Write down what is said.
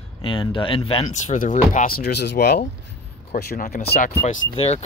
And vents for the rear passengers as well. Of course, you're not going to sacrifice their